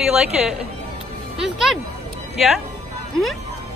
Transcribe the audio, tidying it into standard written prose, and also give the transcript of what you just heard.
Do you like it? It's good. Yeah? Mm-hmm.